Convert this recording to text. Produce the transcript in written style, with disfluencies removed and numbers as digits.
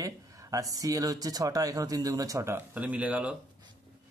আর CL হচ্ছে 6টা, এখানেও 3 দুগুণে 6টা, তাহলে মিলে গেল।